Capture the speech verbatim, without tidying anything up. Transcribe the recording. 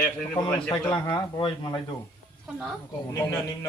Komo cycle ha boy malai do. Nimno nimno.